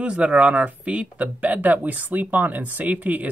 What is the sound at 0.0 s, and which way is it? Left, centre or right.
Speech, right.